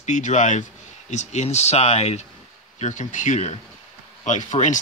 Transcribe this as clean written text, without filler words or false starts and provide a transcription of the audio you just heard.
Drive is inside your computer. Like, for instance,